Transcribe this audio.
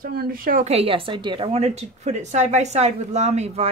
I wanted to show? Okay, yes, I did. I wanted to put it side by side with Lamy